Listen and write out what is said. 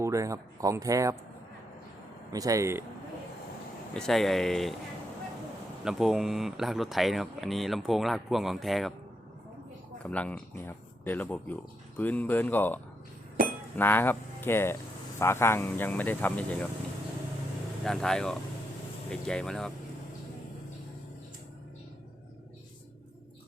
ด้วยนะครับ ของแท้ครับ ไม่ใช่ไอ้ ลำโพงลากรถไถนะครับ อันนี้ลำโพงลากพ่วงของแท้ครับ กำลังนี่ครับเดินระบบอยู่ พื้นเบิร์นก็ หนาครับ แค่ฝาข้างยังไม่ได้ทำเฉยๆครับนี่ ด้านท้ายก็ เหล็กใหญ่มาแล้วครับ